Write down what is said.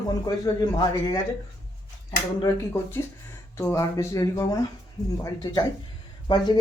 Phone করেছিল যে মা রেগে গেছে, এতক্ষণ ধরে কী করছিস? তো আর বেশি দেরি করবো না, বাড়িতে যাই। বাড়ি থেকে।